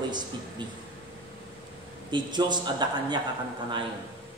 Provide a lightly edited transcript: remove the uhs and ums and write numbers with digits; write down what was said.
Always with me. Ti Diyos adda kaniak a kankanayon.